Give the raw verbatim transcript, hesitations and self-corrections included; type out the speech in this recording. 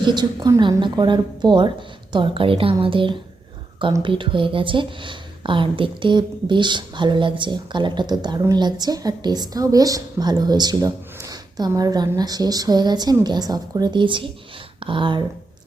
কিছুক্ষণ রান্না করার পর তরকারিটা আমাদের কমপ্লিট হয়ে গেছে, আর দেখতে বেশ ভালো লাগছে, কালারটা তো দারুণ লাগছে আর টেস্টটাও বেশ ভালো হয়েছিল। তো আমার রান্না শেষ হয়ে গেছে, আমি গ্যাস অফ করে দিয়েছি। আর।